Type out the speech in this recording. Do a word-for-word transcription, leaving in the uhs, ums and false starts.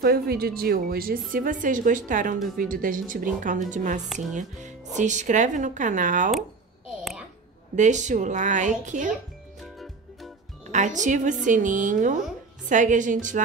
Foi o vídeo de hoje. Se vocês gostaram do vídeo da gente brincando de massinha, se inscreve no canal, É. deixa o like, ativa o sininho, segue a gente lá.